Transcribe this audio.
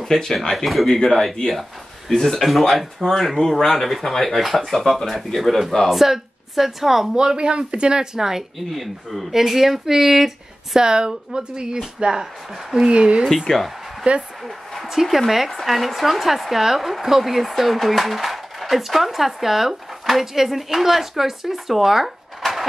Kitchen. I think it would be a good idea. This is I turn and move around every time I cut stuff up and I have to get rid of. So Tom, what are we having for dinner tonight? Indian food. Indian food. So what do we use for that? We use tikka. This tikka mix, and it's from Tesco. Oh, Colby is so noisy. It's from Tesco, which is an English grocery store.